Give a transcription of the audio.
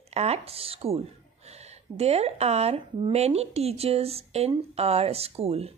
At school. There are many teachers in our school.